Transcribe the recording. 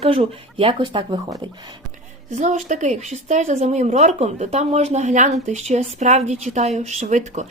Кажу, якось так виходить. Знову ж таки, якщо стежити за моїм рорком, то там можна глянути, що я справді читаю швидко.